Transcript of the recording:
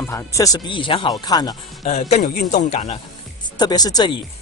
盘确实比以前好看了，更有运动感了，特别是这里。